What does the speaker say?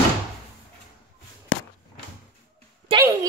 Dang.